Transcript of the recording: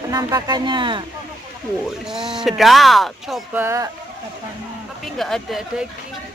Penampakannya. Sedap. Coba. Tapi nggak ada daging.